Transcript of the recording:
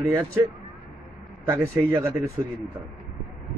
যাচ্ছে, তাকে সেই জায়গা থেকে সরিয়ে দিতে হবে।